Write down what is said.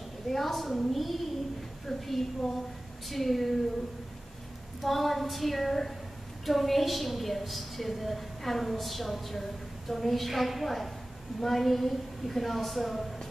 They also need for people to volunteer donation gifts to the animal shelter. Donation like what? Money. You can also